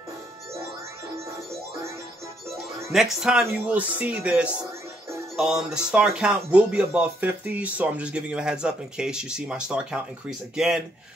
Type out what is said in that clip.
Next time you will see this, the star count will be above 50, so I'm just giving you a heads up in case you see my star count increase again.